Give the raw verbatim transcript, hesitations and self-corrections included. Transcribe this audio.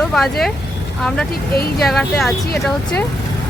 বাজে, আমরা ঠিক এই জায়গাতে আছি। এটা হচ্ছে।